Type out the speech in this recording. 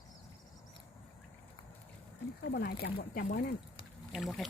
อันนี้เข้าบ่หลาย จ๋ำบ่ จ๋ำบ่นั่น จ๋ำบ่ใค่